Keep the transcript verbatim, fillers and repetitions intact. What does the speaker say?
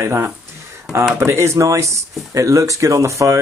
That. Uh, but it is nice. It looks good on the phone.